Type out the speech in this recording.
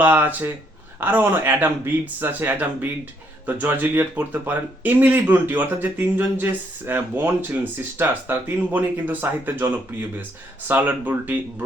আছে, আরও অনেক অ্যাডাম বিডস আছে, অ্যাডাম বিড, তো জর্জ ইলিয়ট পড়তে পারেন। এমিলি ব্রন্টি, অর্থাৎ যে তিনজন যে বোন ছিলেন সিস্টার্স, তারা তিন বোনই কিন্তু সাহিত্যের জনপ্রিয় বেশ। Charlotte Brontë,